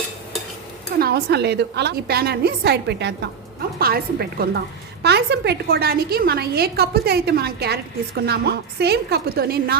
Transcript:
అవసరం లేదు. అలా ఈ ప్యానాన్ని సైడ్ పెట్టేద్దాం. పాయసం పెట్టుకుందాం. పాయసం పెట్టుకోవడానికి మనం ఏ కప్పుతో అయితే మనం క్యారెట్ తీసుకున్నామో సేమ్ కప్పుతోనే.